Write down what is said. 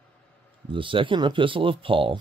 The second epistle of Paul